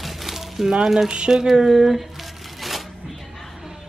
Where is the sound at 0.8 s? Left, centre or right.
Centre.